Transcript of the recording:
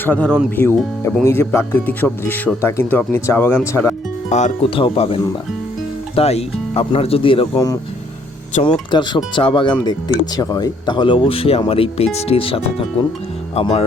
অসাধারণ ভিউ এবং এই যে প্রাকৃতিক সব দৃশ্য, তা কিন্তু আপনি চা বাগান ছাড়া আর কোথাও পাবেন না। তাই আপনার যদি এরকম চমৎকার সব চা বাগান দেখতে ইচ্ছে হয়, তাহলে অবশ্যই আমার এই পেজটির সাথে থাকুন। আমার।